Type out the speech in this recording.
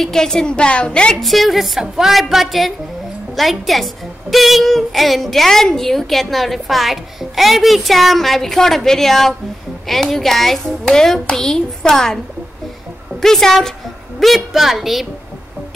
Notification bell next to the subscribe button like this. Ding! And then you get notified every time I record a video, and you guys will be fun. Peace out. Beep.